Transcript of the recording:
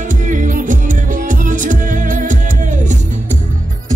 Comigo antes.